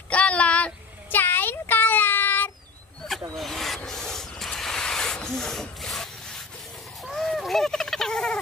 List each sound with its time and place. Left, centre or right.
0.1 s child singing: centre
3.3 s rub: centre
7.1 s a sound: centre